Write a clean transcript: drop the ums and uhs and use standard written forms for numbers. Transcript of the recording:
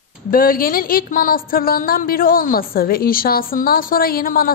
Bölgenin ilk manastırlarından biri olması ve inşasından sonra yeni manastır.